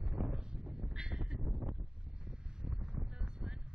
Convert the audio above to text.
That was fun.